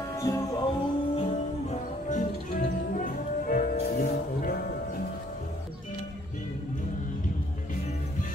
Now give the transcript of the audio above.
Too old to dream.